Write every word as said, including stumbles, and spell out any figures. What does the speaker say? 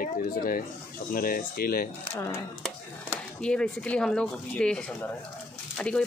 एक इरेजर है, शार्पनर है, स्केल है। हाँ, ये बेसिकली हम लोग दे पसंद आ रहा है। आदि को।